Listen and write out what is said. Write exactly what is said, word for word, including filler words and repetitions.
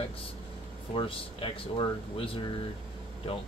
X, Force X Org Wizard, don't.